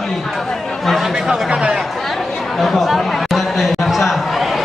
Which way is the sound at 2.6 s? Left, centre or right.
Centre.